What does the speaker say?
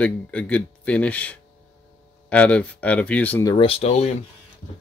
A good finish out of using the Rust-Oleum.